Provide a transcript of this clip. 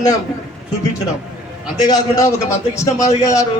చూపించినాం. అంతేకాకుండా ఒక మందకృష్ణ మాదిగ గారు.